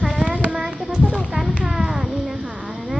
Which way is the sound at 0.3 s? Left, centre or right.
Right.